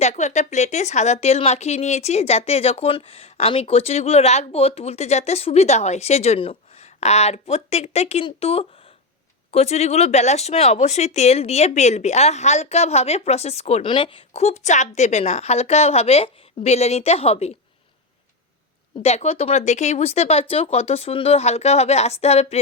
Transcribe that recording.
দেখো একটা প্লেটে সাদা তেল মাখিয়ে নিয়েছি, যাতে যখন আমি কচুরিগুলো রাখবো তুলতে যাতে সুবিধা হয় সেজন্য। আর প্রত্যেকটা কিন্তু কচুরিগুলো বেলার সময় অবশ্যই তেল দিয়ে বেলবে আর হালকাভাবে প্রসেস করবে, মানে খুব চাপ দেবে না, হালকাভাবে বেলে নিতে হবে। দেখো তোমরা দেখেই বুঝতে পারছো কত সুন্দর হালকাভাবে আসতে হবে।